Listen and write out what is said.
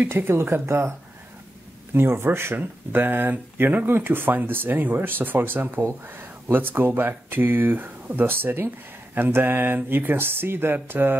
You take a look at the newer version, then you're not going to find this anywhere. So for example, let's go back to the setting, and then you can see that